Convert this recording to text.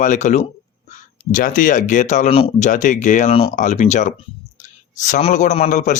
బాలికలు జాతీయ గీతాలను, జాతీయ గేయాలను ఆలపించారు. సామర్లకోట మండల.